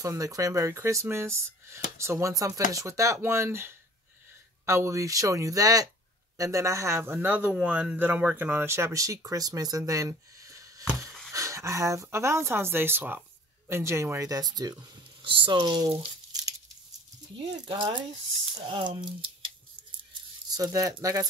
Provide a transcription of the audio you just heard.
From the Cranberry Christmas. So once I'm finished with that one, I will be showing you that. And then I have another one that I'm working on, a Shabby Chic Christmas. And then I have a Valentine's Day swap in January that's due. So yeah, guys. So that, like I